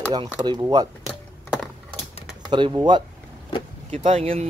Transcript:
yang 1000 watt. 1000 watt kita ingin